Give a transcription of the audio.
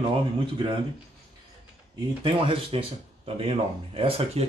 Enorme, muito grande e tem uma resistência também enorme. Essa aqui é